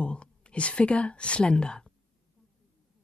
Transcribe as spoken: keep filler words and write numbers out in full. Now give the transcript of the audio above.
His figure slender.